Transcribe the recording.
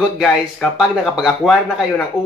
Guys, kapag nakapag-acquire na kayo ng